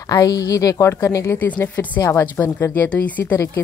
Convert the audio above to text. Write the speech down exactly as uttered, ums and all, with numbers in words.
I record करने के लिए तो इसने फिर से आवाज़ बंद कर दिया। तो इसी तरीके।